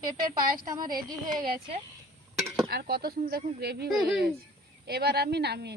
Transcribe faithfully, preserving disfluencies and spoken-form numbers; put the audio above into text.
পেঁপের পায়েসটা আমার রেডি হয়ে গেছে। আর কত সুন্দর দেখুন গ্রেভি হয়ে গেছে। এবার আমি নামিয়ে।